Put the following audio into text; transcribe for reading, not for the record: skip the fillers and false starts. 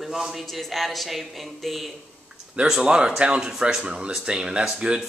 We won't be just out of shape and dead. There's a lot of talented freshmen on this team, and that's good.